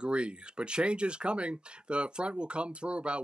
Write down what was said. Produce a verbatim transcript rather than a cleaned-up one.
Degrees. But change is coming. The front will come through about